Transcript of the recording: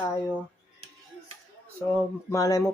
Tayo. So, malay mo.